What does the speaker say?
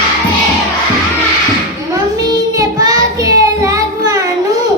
મમ્મીને પગે લાગવાનું.